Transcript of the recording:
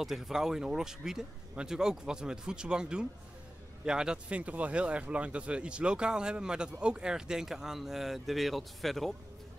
Tegen vrouwen in oorlogsgebieden. Maar natuurlijk ook wat we met de voedselbank doen. Ja, dat vind ik toch wel heel erg belangrijk dat we iets lokaal hebben, maar dat we ook erg denken aan de wereld verderop.